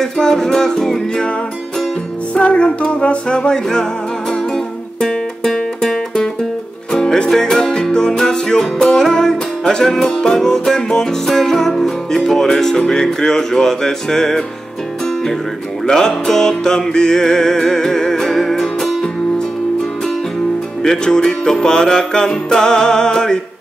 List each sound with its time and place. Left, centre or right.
0.0 s music: centre
2.3 s music: left
5.0 s music: centre
15.9 s music: centre
20.8 s music: centre